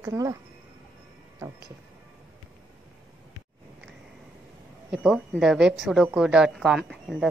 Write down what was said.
இருக்குங்களா? ஓகே, இப்போது இந்த websudoku.com இந்த